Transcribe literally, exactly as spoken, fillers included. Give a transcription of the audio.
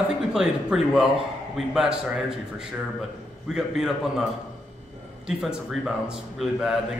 I think we played pretty well. We matched our energy for sure, but we got beat up on the defensive rebounds really bad. They